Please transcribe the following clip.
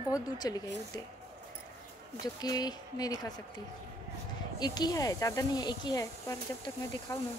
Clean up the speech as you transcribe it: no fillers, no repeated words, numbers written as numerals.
बहुत दूर चली गई उधर, जो कि नहीं दिखा सकती। एक ही है, ज़्यादा नहीं है, एक ही है, पर जब तक मैं दिखाऊँ ना।